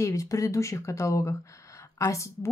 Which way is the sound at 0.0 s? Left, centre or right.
Left.